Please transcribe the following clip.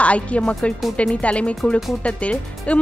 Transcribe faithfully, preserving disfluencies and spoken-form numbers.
ஐக்கிய மக்கள் கூட்டணி தலைமைக்குழு கூட்டத்தில்.